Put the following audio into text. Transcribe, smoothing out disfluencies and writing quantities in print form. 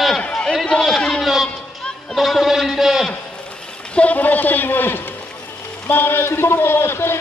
Eén de laatste Nederland. En dat zal denk ik Sam van Os zijn geweest. Maar die komt al sterk.